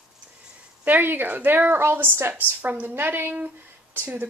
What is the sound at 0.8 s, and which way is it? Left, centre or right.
A woman's voice, right.